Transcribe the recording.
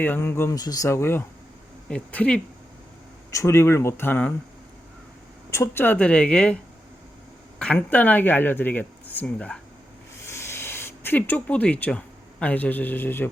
연금술사고요. 트립 조립을 못하는 초짜들에게 간단하게 알려드리겠습니다. 트립 쪽보드 있죠? 아니,